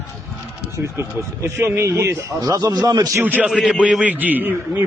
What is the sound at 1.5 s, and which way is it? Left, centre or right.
Speech, right.